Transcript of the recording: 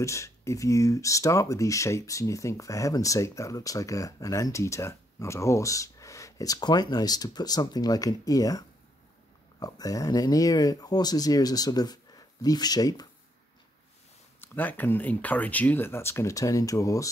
If you start with these shapes and you think, for heaven's sake, that looks like an anteater, not a horse, it's quite nice to put something like an ear up there. And an ear, horse's ear is a sort of leaf shape. That can encourage you that that's going to turn into a horse.